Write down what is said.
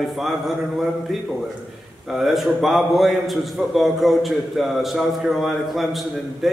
511 people there. That's where Bob Williams was football coach at South Carolina, Clemson, and